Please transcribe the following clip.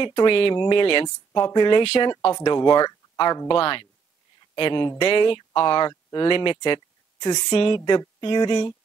3 million population of the world are blind, and they are limited to see the beauty.